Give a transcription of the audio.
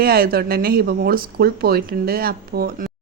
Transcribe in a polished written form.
ആയതുകൊണ്ട് തന്നെ ഹിബമോൾ സ്കൂളിൽ പോയിട്ടുണ്ട്. അപ്പോൾ.